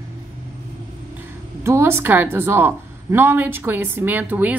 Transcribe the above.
Duas cartas, ó. Knowledge, conhecimento,